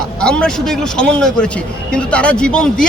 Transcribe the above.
আমরা শুধু এগুলো সমন্বয় করেছি, কিন্তু তারা জীবন দিয়ে।